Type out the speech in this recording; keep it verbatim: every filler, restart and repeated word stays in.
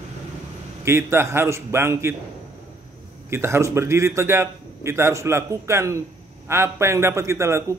Kita harus bangkit, kita harus berdiri tegak, kita harus lakukan apa yang dapat kita lakukan.